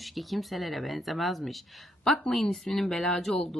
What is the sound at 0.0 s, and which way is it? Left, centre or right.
Speech, centre.